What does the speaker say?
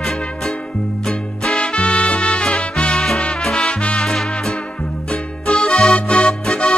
(no speech)